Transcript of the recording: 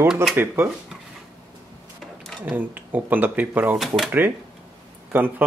Load the paper and open the paper output tray. Confirm.